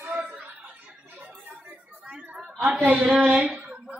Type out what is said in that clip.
ஆட்ட இடைவேளை.